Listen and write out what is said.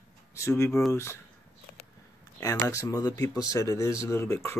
Subie Bros. And like some other people said, it is a little bit